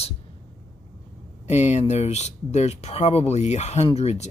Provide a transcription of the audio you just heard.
And there's probably hundreds